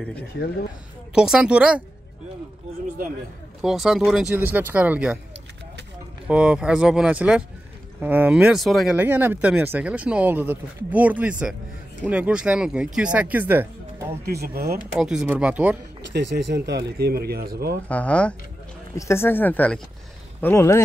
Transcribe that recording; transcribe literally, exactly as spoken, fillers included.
Keldi. To'qson to'rt a? O'zimizdan bu. To'qson to'rtinchi yilda ishlab chiqarilgan. Xo'p, aziz obunachilar, Mers so'raganlarga yana bitta Mers akalar, shuni oldida turibdi. Bortlisi. Uni ham ko'rishlar mumkin. Ikki yuz sakkizda. Olti yuz bir. Olti yuz bir motor. Ikkita saksontalik temir gazi bor. Aha. Ikkita saksontalik. Balonlar.